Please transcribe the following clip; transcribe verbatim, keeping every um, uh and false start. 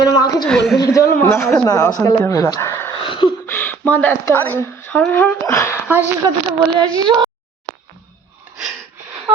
মা কিছু বলবে না, চলো মা। না না, অশান্তি হবে না। মা দাঁত কালাবে। সর, সর। হাসির কথাটা বলে আসি, সর।